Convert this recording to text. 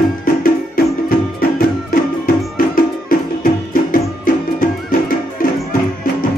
(no speech)